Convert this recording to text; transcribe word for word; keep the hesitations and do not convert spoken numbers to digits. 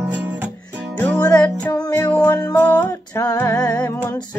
Do that to me one more time. Once.